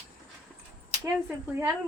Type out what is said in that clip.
કેમ છે ફૂઈ? હારું?